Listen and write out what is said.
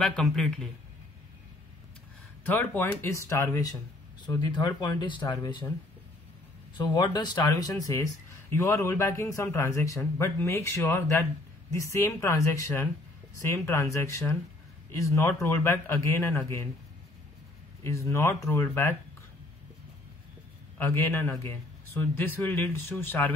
Back completely. Third point is starvation. So the third point is starvation. So what does starvation says? You are rollbacking some transaction, but make sure that the same transaction is not rolled back again and again, is not rolled back again and again. So this will lead to starvation.